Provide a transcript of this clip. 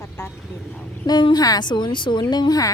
ก็ตัดเล่นเอา 150 015